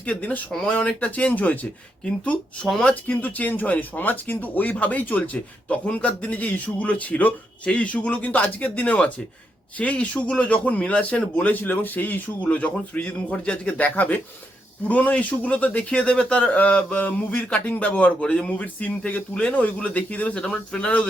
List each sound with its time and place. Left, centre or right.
0.0 s speech: left
16.5 s speech: left
19.5 s speech: left
20.3 s speech: centre